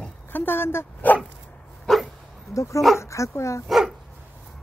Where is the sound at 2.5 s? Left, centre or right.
Left.